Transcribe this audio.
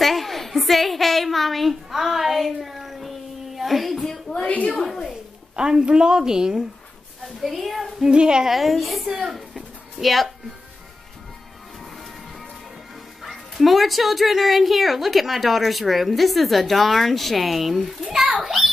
Say hey, Mommy. Hi, Mommy. What are you doing? I'm vlogging. A video? Yes. YouTube. Yep. More children are in here. Look at my daughter's room. This is a darn shame. No.